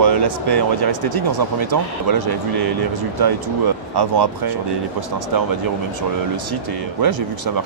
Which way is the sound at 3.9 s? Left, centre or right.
Right.